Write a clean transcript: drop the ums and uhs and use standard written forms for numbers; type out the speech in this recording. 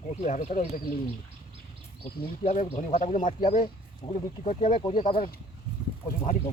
কচু হাতে থেকে ওই নিয়ে নিই, কচু নিয়ে হবে, ধনে পাতাগুলো মারতে হবে, ওগুলো বিক্রি করতে হবে, করিয়ে তারপর কচু ভাঁটি দেবো।